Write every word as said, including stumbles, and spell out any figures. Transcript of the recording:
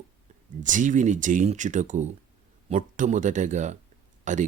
జీవిని జయించుటకు మొట్టమొదటగా అది.